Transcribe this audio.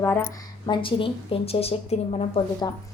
ద్వారా మంచిని పెంచే శక్తిని మనం పొందుతాం.